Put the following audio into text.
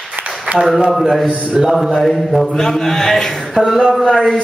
Had a lovely, lovely, lovely. Had a lovely.